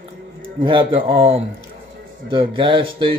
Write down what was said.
You have the gas station.